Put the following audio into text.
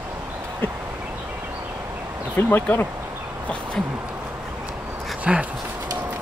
Og du filmer ikke, gør du? For fanden. Satan.